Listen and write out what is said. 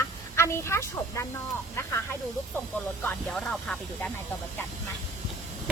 อันนี้แค่โฉมด้านนอกนะคะ ให้ดูรูปทรงตัวรถก่อนเดี๋ยวเราพาไปดูด้านในตัวรถกันมา